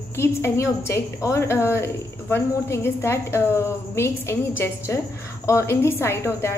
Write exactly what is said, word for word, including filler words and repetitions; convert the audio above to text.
Keeps any object, or uh, one more thing is that uh, makes any gesture or in the sight of that.